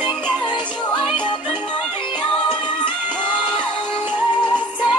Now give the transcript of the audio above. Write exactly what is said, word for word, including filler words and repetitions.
Wake up in my arms. One last.